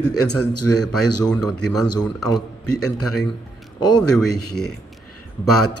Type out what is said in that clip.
It enters into the buy zone or demand zone, I'll be entering all the way here. But